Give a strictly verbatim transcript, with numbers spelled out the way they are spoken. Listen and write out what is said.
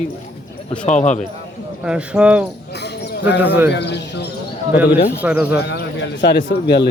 স্বভাবে হ্যাঁ, সব কত করে? চার হাজার। চারশো বিয়াল্লিশ।